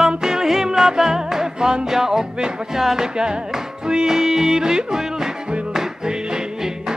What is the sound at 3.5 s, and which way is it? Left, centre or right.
Music, right.